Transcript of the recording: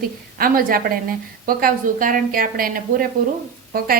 આમ જ આપણે એને પકાવશું, કારણ કે આપણે એને પૂરેપૂરું પકાવી.